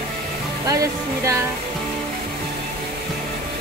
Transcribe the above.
빠졌습니다.